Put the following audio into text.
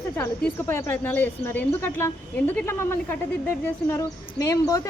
చాలు తీసుకుపోయే ప్రయత్నాలు చేస్తున్నారు. ఎందుకు అట్లా, ఎందుకు ఇట్లా మమ్మల్ని కట్టదిద్దడి చేస్తున్నారు? మేము పోతే.